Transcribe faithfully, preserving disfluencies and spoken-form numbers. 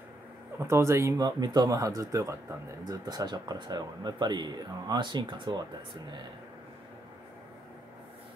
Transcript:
当然今、三笘はずっと良かったんで、ずっと最初から最後まで。やっぱり安心感すごかったですね。